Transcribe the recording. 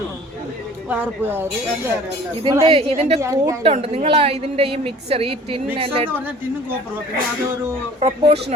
വാർപ്പുകാർ. ഇതിന്റെ കൂട്ടുണ്ട്. നിങ്ങൾ ഇതിന്റെ ഈ മിക്സർ, ഈ ടിൻ എന്ന് പറഞ്ഞാൽ ടിന്നും കോപ്പറും, പിന്നെ അതൊരു പ്രൊപ്പോർഷൻ.